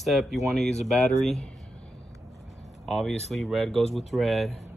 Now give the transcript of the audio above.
Step, you want to use a battery. Obviously, red goes with red.